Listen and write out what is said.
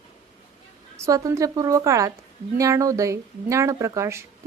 स्वातंत्र्यपूर्व काळात ज्ञानोदय, ज्ञानप्रकाश.